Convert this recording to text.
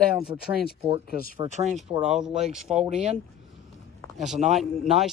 Down for transport, because for transport all the legs fold in. It's a nice.